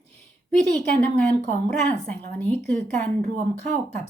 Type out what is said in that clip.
วิธีการทำงานของรหัสแสงเหล่านี้คือการรวมเข้ากับ